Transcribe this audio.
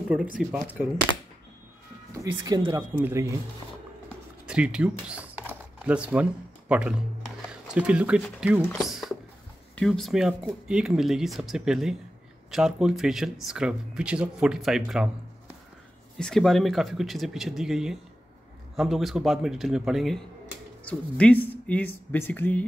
Products की बात करूं तो इसके अंदर आपको मिल रही है 3 tubes plus 1 bottle. So if you look at tubes, tubes में आपको एक मिलेगी सबसे पहले charcoal facial scrub which is of 45 gram. इसके बारे में काफ़ी कुछ चीज़ें पीछे दी गई हैं, हम लोग इसको बाद में डिटेल में पढ़ेंगे। So this is basically